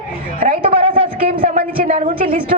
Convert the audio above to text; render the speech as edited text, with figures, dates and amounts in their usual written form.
Rythu Bharosa scheme సంబంధించిన దాని గురించి లిస్టు.